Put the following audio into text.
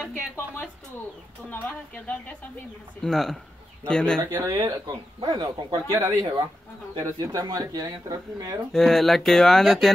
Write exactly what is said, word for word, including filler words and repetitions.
¿Cómo es tu, tu navaja que andás de esas mismas? ¿Sí? No, tiene. No, Yo quiero ir con, bueno, con cualquiera dije, va. Ajá. Pero si estas mujeres quieren entrar primero. Eh, la que yo ando tiene.